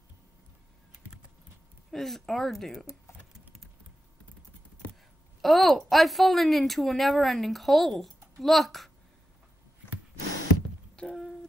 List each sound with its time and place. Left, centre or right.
1.9 s speech: centre
5.4 s speech: centre
11.0 s a sound: centre